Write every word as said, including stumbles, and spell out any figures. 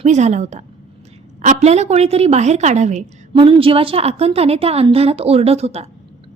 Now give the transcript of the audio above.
झाला होता. आपल्याला कोणीतरी बाहेर काढावे म्हणून जीवाच्या आकंताने त्या अंधारात ओरडत होता.